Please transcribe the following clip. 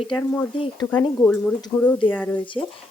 এটার মধ্যে একটুখানি গোলমরিচ গুঁড়োও দেওয়া রয়েছে।